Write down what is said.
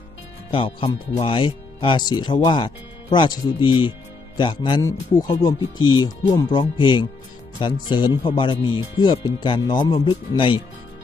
กล่าวคำถวายอาศิรวาทราชสดุดี จากนั้นผู้เข้าร่วมพิธีร่วมร้องเพลงสรรเสริญพระบารมีเพื่อเป็นการน้อมรำลึกใน